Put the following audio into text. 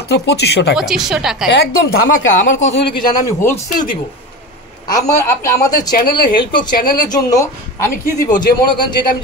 মাত্র 2500 টাকা। 2500 টাকায় একদম ধামাকা। আমার কথা হলো কি জানেন, আমি হোলসেল দিব। আপনি আমাদের চ্যানেলের হেল্প চ্যানেলের জন্য আমি কি দিব, যে মনে করেন যেটা আমি।